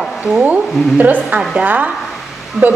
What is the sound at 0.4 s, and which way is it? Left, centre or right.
A woman's voice, right.